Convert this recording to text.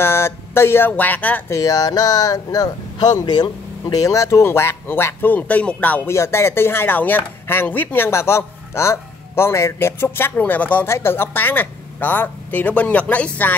Ti quạt á, thì nó hơn điện, điện thua quạt, quạt thua ti một đầu. Bây giờ đây là ti hai đầu nha, hàng VIP nha bà con. Đó, con này đẹp xuất sắc luôn nè bà con, thấy từ ốc tán nè. Đó, thì nó bên Nhật nó ít xài.